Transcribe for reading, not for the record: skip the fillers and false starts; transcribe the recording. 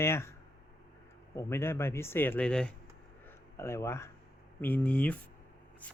เนี่ย โอ้ไม่ได้ใบพิเศษเลยเลย อะไรวะ มีนีฟ